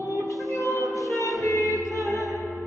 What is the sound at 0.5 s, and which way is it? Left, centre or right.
Music, left.